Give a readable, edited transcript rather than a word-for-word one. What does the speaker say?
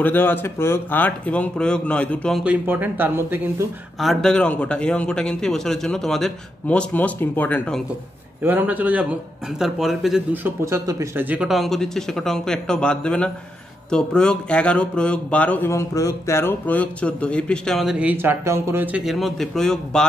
করে দেওয়া আছে। প্রয়োগ 8 এবং প্রয়োগ 9 দুটো অঙ্ক ইম্পর্টেন্ট, তার মধ্যে কিন্তু 8 দাগের অঙ্কটা, এই অঙ্কটা কিন্তু এবছরের জন্য তোমাদের most most important অঙ্ক। এবার আমরা চলে যাব তার পরের পেজে 275 পৃষ্ঠায়। যে কটা অঙ্ক দিচ্ছি সে কটা অঙ্ক একটাও বাদ দেবে না। তো প্রয়োগ 11, প্রয়োগ 12 এবং প্রয়োগ 13, প্রয়োগ 14, এই পৃষ্ঠায় আমাদের এই চারটে অঙ্ক রয়েছে। এর মধ্যে প্রয়োগ 12।